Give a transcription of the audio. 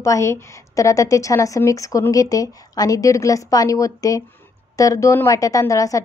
आहे. तर आता ते छान असं मिक्स करून घेते आणि 1.5 ग्लास पाणी ओतते. तर 2 वाट्या तांदळासाठी.